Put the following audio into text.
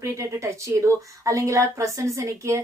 ആയിട്ട് ടച്ച് ചെയ്തു, അല്ലെങ്കിൽ ആ പ്രസൻസ് എനിക്ക്.